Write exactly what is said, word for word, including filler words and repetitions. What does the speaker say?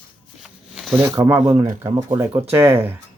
ผู้ใดเข้ามาเบิ่งแล้วก็มากดไลค์กดแชร์